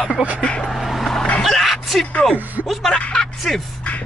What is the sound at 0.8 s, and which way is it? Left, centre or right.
Vehicle, centre.